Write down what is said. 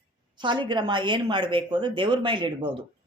ಸಾಲಿಗ್ರಾಮ ಏನು ಮಾಡಬೇಕು ಅಂದರೆ ದೇವ್ರ ಮೇಲೆ ಇಡ್ಬೋದು.